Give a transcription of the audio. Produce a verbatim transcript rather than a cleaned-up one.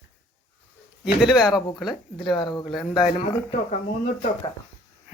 ഇതിൽ വേറെ പൂക്കള്, ഇതിൽ വേറെ പൂക്കള്. എന്തായാലും അതിട്ടോക്കാം, മൂന്നിട്ടോക്കാം.